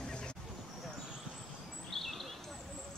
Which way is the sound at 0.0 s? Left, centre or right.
Left.